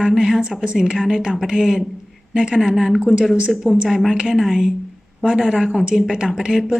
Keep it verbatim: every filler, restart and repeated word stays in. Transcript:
ในห้างสรรพสินค้าในต่างประเทศ ในขณะนั้นคุณจะรู้สึกภูมิใจมากแค่ไหน ว่าดาราของจีนไปต่างประเทศเพื่อ